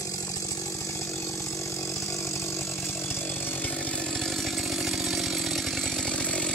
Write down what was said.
(no speech)